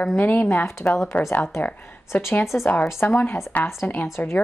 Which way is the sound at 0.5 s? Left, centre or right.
Left.